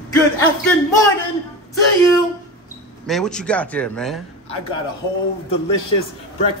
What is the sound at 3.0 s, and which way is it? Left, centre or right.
A man's voice, centre.